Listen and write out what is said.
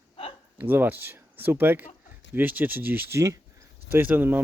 Zobaczcie, słupek 230. Z tej strony.